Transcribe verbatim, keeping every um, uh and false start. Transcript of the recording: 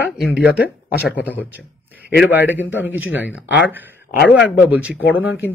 ইন্ডিয়াতে আসার কথা হচ্ছে। এর বাইরে কিন্তু আমি কিছু জানি না। আর আরও একবার বলছি, করোনার কিন্তু।